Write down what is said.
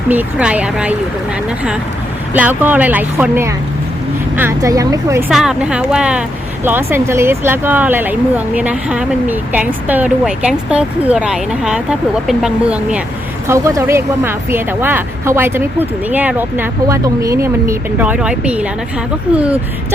มีใครอะไรอยู่ตรงนั้นนะคะ แล้วก็หลาย ๆ คนเนี่ย อาจจะยังไม่เคยทราบนะคะว่าลอสแอนเจลิสแล้วก็หลาย ๆ เมืองเนี่ยนะคะมันมีแก๊งสเตอร์ด้วยแก๊งสเตอร์คืออะไรนะคะ ถ้าเผื่อว่าเป็นบางเมืองเนี่ยเขาก็จะเรียกว่ามาเฟีย แต่ว่าฮาวายจะไม่พูดถึงในแง่ลบนะ เพราะว่าตรงนี้เนี่ยมันมีเป็นร้อยร้อยปีแล้วนะคะ ก็คือ